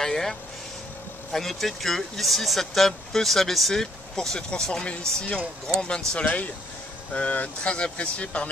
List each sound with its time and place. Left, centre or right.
0.0 s vehicle: centre
1.3 s speech: centre; by 8.5 s left